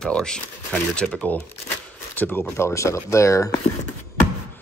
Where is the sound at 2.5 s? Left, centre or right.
Left.